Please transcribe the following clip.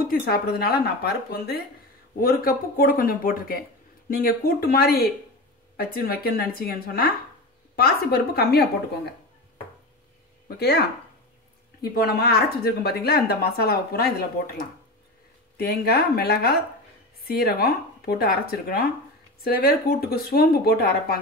ஊற்றி சாப்பிட்றதுனால நான் பருப்பு வந்து ஒரு கப்பு கூட கொஞ்சம் போட்டிருக்கேன். நீங்கள் கூட்டு மாதிரி வச்சு வைக்கணும்னு நினச்சிங்கன்னு சொன்னால் பாசி பருப்பு கம்மியாக போட்டுக்கோங்க. ஓகேயா? இப்போ நம்ம அரைச்சி வச்சுருக்கோம் பார்த்தீங்களா, அந்த மசாலாவை பூரா இதில் போட்டுடலாம். தேங்காய், மிளகாய், சீரகம் போட்டு அரைச்சிருக்கிறோம். சில பேர் கூட்டுக்கு சோம்பு போட்டு அரைப்பாங்க.